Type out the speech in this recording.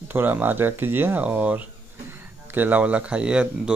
थोड़ा मजा कीजिए और केला वाला खाइए। दो।